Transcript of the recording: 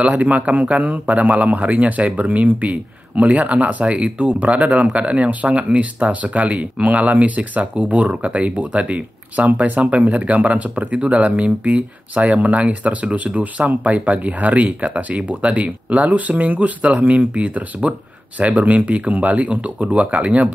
Setelah dimakamkan, pada malam harinya saya bermimpi melihat anak saya itu berada dalam keadaan yang sangat nista sekali, mengalami siksa kubur, kata ibu tadi. Sampai-sampai melihat gambaran seperti itu dalam mimpi, saya menangis terseduh-seduh sampai pagi hari, kata si ibu tadi. Lalu seminggu setelah mimpi tersebut, saya bermimpi kembali untuk kedua kalinya.